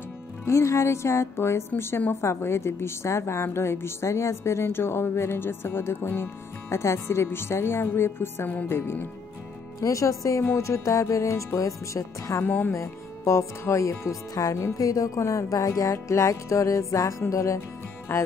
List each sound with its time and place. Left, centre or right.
0.5 s a woman's voice: left
9.8 s music: left
12.4 s speech: left
12.7 s music: left
14.8 s music: left
17.6 s speech: left